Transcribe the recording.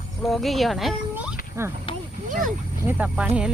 Vlog ചെയ്യുവാണേ. ആ, ഇനി തപ്പാണി.